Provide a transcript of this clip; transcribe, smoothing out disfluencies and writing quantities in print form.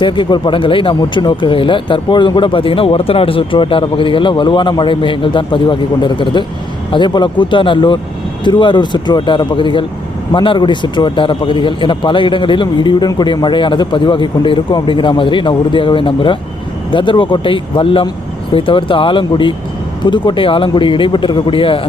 செயற்கைக்கோள் படங்களை நாம் உற்று நோக்குகையில் தற்பொழுதும் கூட பார்த்திங்கன்னா ஒரத்தநாடு சுற்று வட்டார பகுதிகளில் வலுவான மழை மேகங்கள் தான் பதிவாகி கொண்டிருக்கிறது. அதே போல் கூத்தாநல்லூர், திருவாரூர் சுற்று வட்டார பகுதிகள், மன்னார்குடி சுற்று வட்டார பகுதிகள் என பல இடங்களிலும் இடியுடன் கூடிய மழையானது பதிவாகி கொண்டு இருக்கும் அப்படிங்கிற மாதிரி நான் உறுதியாகவே நம்புகிறேன். கந்தர்வக்கோட்டை, வல்லம் இவை தவிர்த்து ஆலங்குடி, புதுக்கோட்டை ஆலங்குடி இடைப்பட்டு இருக்கக்கூடிய